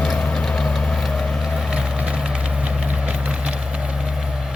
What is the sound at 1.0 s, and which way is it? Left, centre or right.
Vehicle, centre.